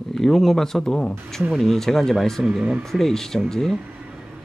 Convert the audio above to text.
이런 것만 써도 충분히, 제가 이제 많이 쓰는 기능은 플레이 일시정지.